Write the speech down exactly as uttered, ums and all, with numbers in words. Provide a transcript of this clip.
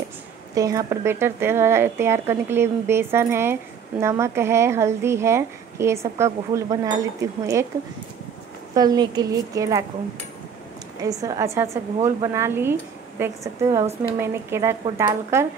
तो यहाँ पर बैटर तैयार करने के लिए बेसन है, नमक है, हल्दी है, ये सब का घोल बना लेती हूँ एक तलने के लिए केला को। ऐसा अच्छा सा घोल बना ली, देख सकते हो। उसमें मैंने केला को डालकर।